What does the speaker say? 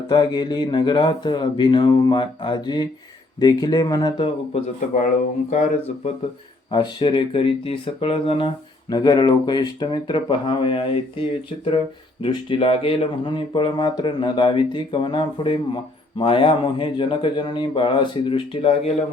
गेली नगरात अभिनव आजी देखिले म्हणत उपजत बाळ ओंकार जपत आश्चर्य करीती सकळ जन. नगर लोक इष्टमित्र पहावया येती विचित्र दृष्टी लागेल म्हणून पळ मात्र न दाविती कवना पुढे. माया मोहे जनक जननी बाळासी दृष्टी लागेल.